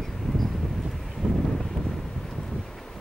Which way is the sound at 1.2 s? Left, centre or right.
Centre.